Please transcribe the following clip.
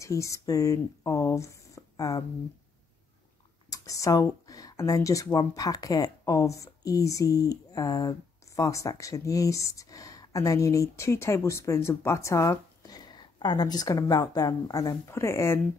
Teaspoon of salt, and then just one packet of Eazie fast action yeast. And then you need 2 tablespoons of butter, and I'm just going to melt them and then put it in.